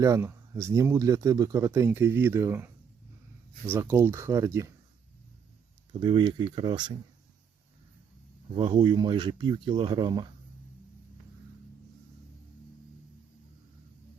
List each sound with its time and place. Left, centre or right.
0.0 s speech: centre
3.8 s speech: centre
5.9 s speech: centre
8.5 s speech: centre